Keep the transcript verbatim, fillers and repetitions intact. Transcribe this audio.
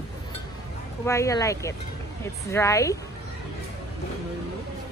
Why you like it? It's dry?